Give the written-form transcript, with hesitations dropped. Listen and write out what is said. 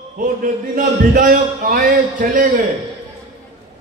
Ho dédina vidhayak aaye chale gaye.